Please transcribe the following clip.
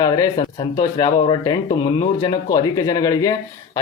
ಆದರೆ ಸಂತೋಷ್ ರ್ಯಾಬ್ ಅವರ ಟೆಂಟ್ 300 ಜನಕ್ಕೂ ಅಧಿಕ ಜನಗಳಿಗೆ.